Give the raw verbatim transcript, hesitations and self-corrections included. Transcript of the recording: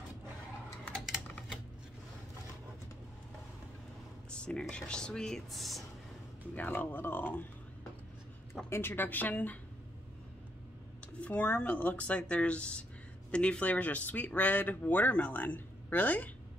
Signature sweets. We got a little introduction form. It looks like there's the new flavors are sweet red watermelon. Really?